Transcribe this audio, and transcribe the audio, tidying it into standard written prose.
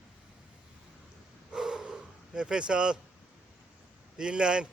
Nefes al. Dinlen.